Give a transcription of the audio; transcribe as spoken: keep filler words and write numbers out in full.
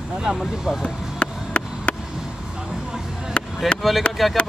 ना ना, मंदिर पास है। टेंट वाले का क्या क्या?